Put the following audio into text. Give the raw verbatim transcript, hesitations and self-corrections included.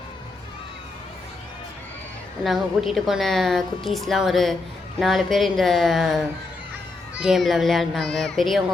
நாங்கள் கூட்டிகிட்டு போன குட்டீஸ்லாம் ஒரு நாலு பேர் இந்த கேமில் விளையாடினாங்க. பெரியவங்க.